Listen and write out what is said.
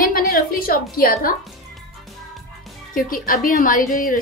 मैंने रफली चॉप किया था क्योंकि अभी हमारी जो ये